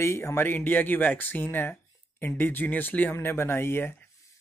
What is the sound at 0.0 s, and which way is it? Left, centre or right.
Speech, left.